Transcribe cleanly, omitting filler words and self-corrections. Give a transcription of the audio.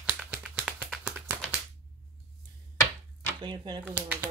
Queen of Pentacles in reverse.